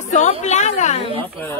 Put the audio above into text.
Son plagas.